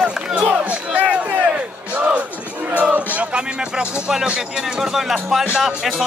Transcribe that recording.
Lo que a mí me preocupa, lo que tiene el gordo en la espalda, eso.